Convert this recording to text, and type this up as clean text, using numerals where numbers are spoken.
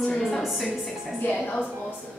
Series. That was super successful. Yeah, that was awesome.